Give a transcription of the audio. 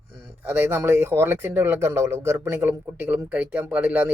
അതായത് നമ്മൾ ഈ ഹോർലിക്സിന്റെ ഉള്ളൊക്കെ ഉണ്ടാവുമല്ലോ, ഗർഭിണികളും കുട്ടികളും കഴിക്കാൻ പാടില്ല എന്ന്.